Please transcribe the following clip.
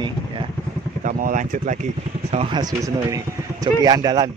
Ya, kita mau lanjut lagi sama Mas Wisnu ini, joki andalan.